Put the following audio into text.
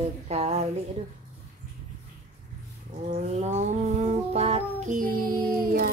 Sekali, aduh. Lompat kian.